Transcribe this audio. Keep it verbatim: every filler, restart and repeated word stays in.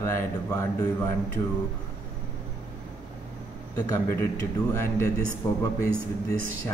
What do you want to the computer to do, and uh, this pop-up is with this.